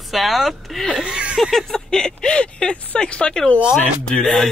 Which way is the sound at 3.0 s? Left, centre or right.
Left.